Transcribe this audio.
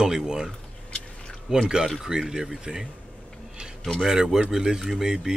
Only one. One God who created everything. No matter what religion you may be.